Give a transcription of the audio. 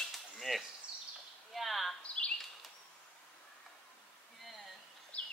I missed. Yeah. Yeah.